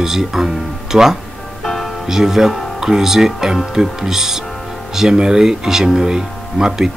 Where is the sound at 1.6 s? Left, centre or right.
Centre.